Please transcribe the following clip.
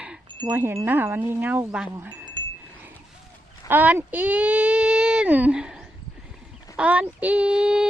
ว่าเห็นนะคะวันนี้เงาบัง ออนอิน ออนอิ